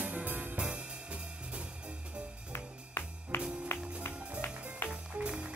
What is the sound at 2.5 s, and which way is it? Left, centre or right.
Music, left.